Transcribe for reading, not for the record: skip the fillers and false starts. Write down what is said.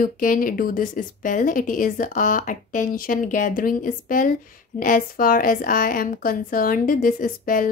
You can do this spell. It is a attention gathering spell, and as far as I am concerned, this spell